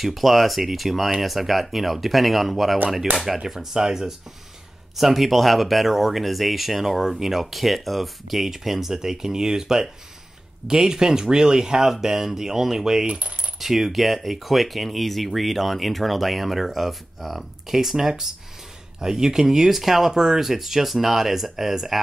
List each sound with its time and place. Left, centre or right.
0.0 s speech: centre
3.3 s speech: centre
4.9 s speech: centre
7.3 s speech: centre
13.0 s coin: right
13.6 s speech: centre
17.7 s speech: centre
19.7 s speech: centre